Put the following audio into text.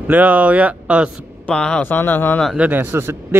6月28号，上当上当，6:46。